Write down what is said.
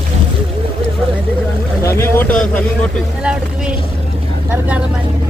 സമയം പോട്ട്, സമയം പോട്ട്.